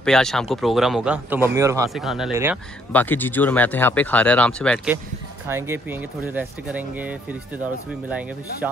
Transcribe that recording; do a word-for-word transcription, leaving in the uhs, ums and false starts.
पे आज शाम को प्रोग्राम होगा तो मम्मी और वहाँ से खाना ले रहे हैं, बाकी जीजू और मैं तो यहाँ पे खा रहे हैं आराम से बैठ के, खाएंगे पियेंगे, थोड़ी रेस्ट करेंगे, फिर रिश्तेदारों से भी मिलाएंगे, फिर शाम।